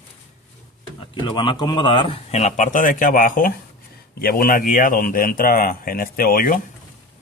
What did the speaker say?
Aquí lo van a acomodar. En la parte de aquí abajo lleva una guía donde entra en este hoyo.